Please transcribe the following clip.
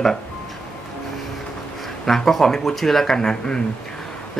แบบ นะก็ขอไม่พูดชื่อแล้วกันนะ